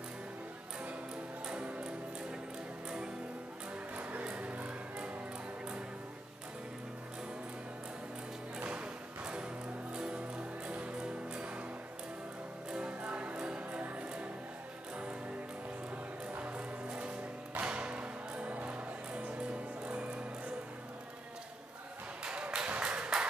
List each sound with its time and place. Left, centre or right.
1.5 s music: right
3.9 s music: right
8.5 s music: right
12.7 s music: right
16.3 s music: right
22.2 s a sound: centre